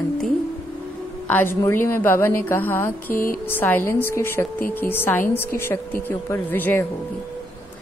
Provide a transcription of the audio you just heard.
शांति। आज मुरली में बाबा ने कहा कि साइलेंस की शक्ति की, साइंस की शक्ति के ऊपर विजय होगी।